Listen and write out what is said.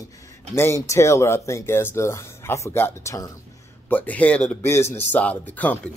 Named Taylor, I think, as the, I forgot the term, but the head of the business side of the company.